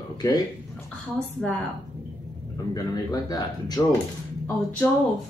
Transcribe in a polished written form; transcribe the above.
Okay. How spell? I'm gonna make like that. Drove. Oh, drove.